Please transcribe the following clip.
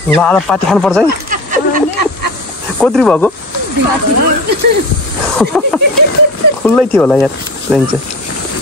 ल आज पार्टी खानुपर्छ है। कति भएको? खुल्लै थियो होला यार चाहिँ।